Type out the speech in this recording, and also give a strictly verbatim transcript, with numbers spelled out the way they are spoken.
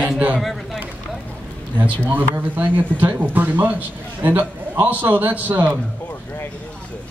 And uh, that's one of everything at the table, pretty much. And uh, also, that's um,